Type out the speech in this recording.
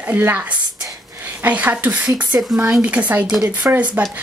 last. I had to fix it mine because I did it first, but